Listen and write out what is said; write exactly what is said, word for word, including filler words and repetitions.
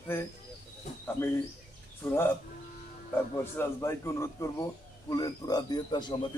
আমি সুরাব, তারপর সিরাজ ভাইকে অনুরোধ করব ফুলের তোড়া দিয়ে তার সমাধি।